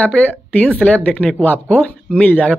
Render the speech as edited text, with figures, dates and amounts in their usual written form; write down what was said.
यहाँ पे 3 स्लैब देखने को आपको मिल जाएगा।